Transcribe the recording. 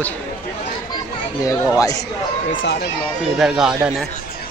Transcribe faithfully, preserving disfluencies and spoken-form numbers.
देखो भाई ये सारे ब्लॉग, इधर गार्डन है।